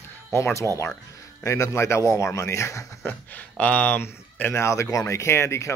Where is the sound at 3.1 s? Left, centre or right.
Left.